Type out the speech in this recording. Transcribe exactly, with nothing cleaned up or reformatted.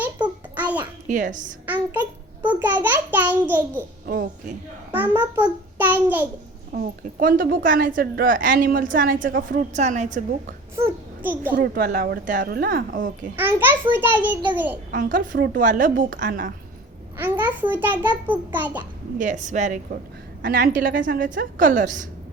Book आया. Yes. Uncle book आया time. Okay. मामा book time. Okay, कोणतं बुक आणायचं? ॲनिमलचं आणायचं का फ्रूटचं आणायचं बुक? फ्रूट. फ्रूटवाला आवडते आरूला. Okay. Uncle fruit आले. अंकल, फ्रूटवालं बुक आणा. अंकल, फ्रूट आगा बुक आया. Yes, very good. आणि आंटीला काय सांगायचं? कलर्स.